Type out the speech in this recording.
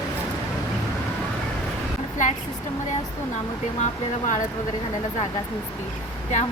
Flat सिस्टममध्ये असतो ना, मग तेव्हा आपल्याला वाळत वगैरे घालायला जागाच नसती. त्या.